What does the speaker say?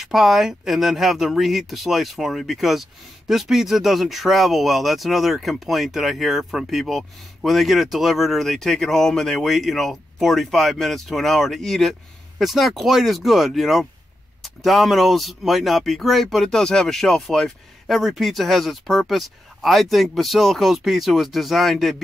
Pie and then have them reheat the slice for me, because this pizza doesn't travel well. That's another complaint that I hear from people when they get it delivered or they take it home and they wait, you know, 45 minutes to an hour to eat it. It's not quite as good, you know. Domino's might not be great, but it does have a shelf life. Every pizza has its purpose. I think Basilico's Pizza was designed to